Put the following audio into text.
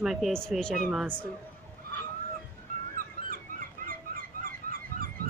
My face for Jerry Marsden.